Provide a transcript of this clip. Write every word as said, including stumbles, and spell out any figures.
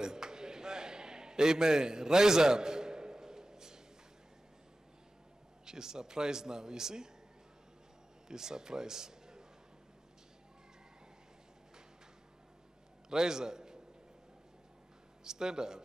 Amen. Rise up. She's surprised now, you see? She's surprised. Rise up. Stand up.